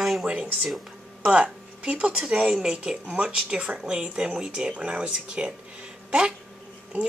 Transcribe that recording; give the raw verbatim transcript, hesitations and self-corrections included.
Wedding soup, but people today make it much differently than we did when I was a kid. Back in the